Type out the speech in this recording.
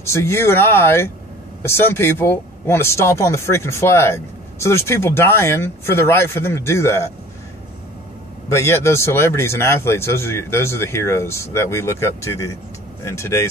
So you and I, some people, want to stomp on the freaking flag. So there's people dying for the right for them to do that. But yet those celebrities and athletes, those are the heroes that we look up to in today's